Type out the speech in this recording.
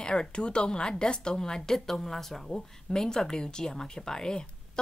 အဲ့တော့ do သုံးမလား does သုံးမလား did သုံးမလားဆိုတာကို main verb လေးကိုကြည့်ရမှာဖြစ်ပါတယ်။